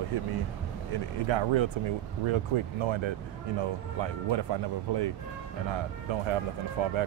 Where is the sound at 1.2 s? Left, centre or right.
Right.